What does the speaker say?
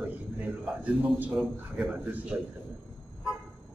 2분의 1로 만든 놈처럼 가게 만들 수가 있다면.